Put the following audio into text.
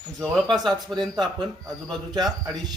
जवळपास आजपर्यंत आपण आजूबाजूच्या 250.